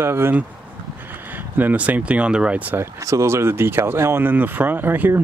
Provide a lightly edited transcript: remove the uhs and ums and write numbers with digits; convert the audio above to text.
And then the same thing on the right side. So those are the decals. Oh, and then the front right here,